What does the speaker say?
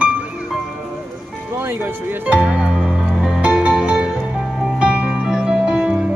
Bueno, y.